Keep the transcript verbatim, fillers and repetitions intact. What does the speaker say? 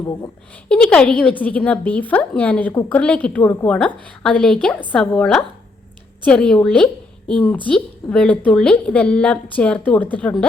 പോകും. ഇനി കഴുകി വെച്ചിരിക്കുന്ന ബീഫ് ഞാനൊരു കുക്കറിലേക്ക് ഇട്ട് കൊടുക്കുവാണ്. അതിലേക്ക് സവോള, ചെറിയ ഉള്ളി, ഇഞ്ചി, വെളുത്തുള്ളി ഇതെല്ലാം ചേർത്ത് കൊടുത്തിട്ടുണ്ട്.